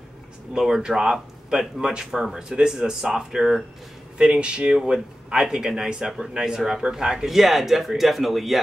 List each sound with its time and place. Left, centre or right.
0.5 s speech: centre
7.2 s speech: centre